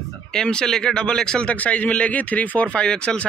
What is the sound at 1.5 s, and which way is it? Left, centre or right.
Speech, left.